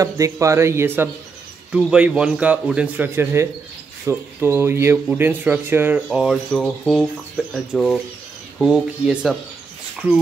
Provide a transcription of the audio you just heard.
आप देख पा रहे हैं ये सब 2x1 का वुडन स्ट्रक्चर है। तो ये वुडन स्ट्रक्चर और जो हुक ये सब स्क्रू।